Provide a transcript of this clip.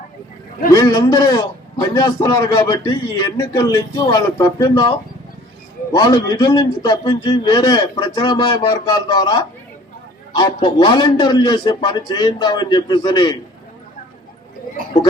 వీళ్ళందరూ పనిచేస్తున్నారు కాబట్టి ఈ ఎన్నికల నుంచి వాళ్ళు తప్పిందాం, వాళ్ళ విధుల నుంచి తప్పించి వేరే ప్రత్యామ్నాయ మార్గాల ద్వారా ఆ వాలంటీర్లు చేసే పని చేయిందామని చెప్పేసి ఒక.